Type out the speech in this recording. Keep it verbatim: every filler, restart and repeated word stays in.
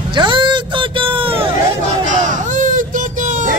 జై తోట, జై తోట.